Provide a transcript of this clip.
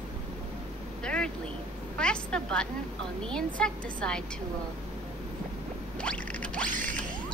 Thirdly, press the button on the insecticide tool.